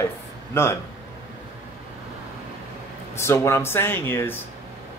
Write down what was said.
None. So what I'm saying is,